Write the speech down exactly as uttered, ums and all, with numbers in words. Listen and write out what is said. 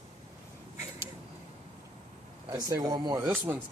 I say one more. This one's.